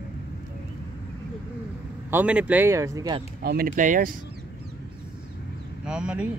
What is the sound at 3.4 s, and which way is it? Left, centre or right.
Speech, right.